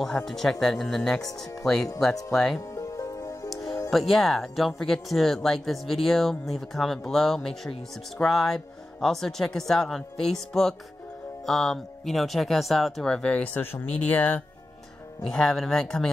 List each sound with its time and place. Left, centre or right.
0.0 s speech: centre
2.7 s music: left
3.9 s speech: centre; by 14.4 s left
15.2 s speech: centre